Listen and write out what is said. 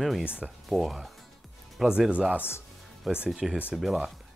Meu Insta. Porra, prazerzaço vai ser te receber lá.